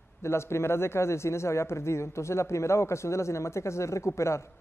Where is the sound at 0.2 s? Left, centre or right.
Left.